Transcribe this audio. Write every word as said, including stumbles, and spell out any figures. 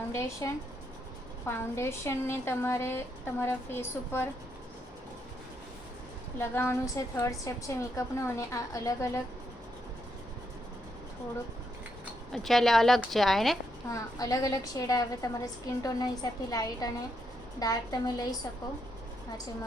Foundation ફાઉન્ડેશનને તમારે તમારા face ઉપર લગાવવાનું છે. થર્ડ સ્ટેપ છે મેકઅપનો અને આ અલગ અલગ થોડુંક. અચ્છા, એટલે અલગ છે આ એને? હા, અલગ અલગ શેડ આવે. તમારા સ્કિન ટોનના હિસાબથી લાઇટ અને ડાર્ક તમે લઈ શકો. આ છે.